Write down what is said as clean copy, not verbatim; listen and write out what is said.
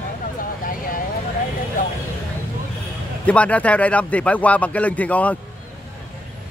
Chứ anh ra theo đại tâm thì phải qua bằng cái lưng thì ngon hơn.